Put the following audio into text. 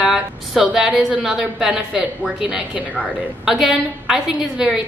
So that is another benefit working at kindergarten. Again, I think it's very